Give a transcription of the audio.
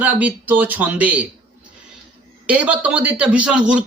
মাত্রাবৃত্ত ছন্দে। এইবার তোমাদের একটা ভীষণ গুরুত্ব।